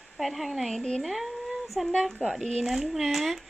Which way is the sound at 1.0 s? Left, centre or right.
Centre.